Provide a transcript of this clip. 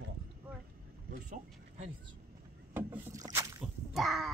بوشو هنیت.